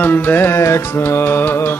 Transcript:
αντέξω.